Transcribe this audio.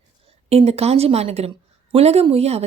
இந்த காஞ்சி மாநகரம் உலகம் உய்ய.